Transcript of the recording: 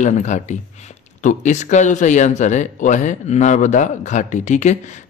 घाटी। तो इसका जो सही आंसर है वह है नर्मदा घाटी, ठीक है।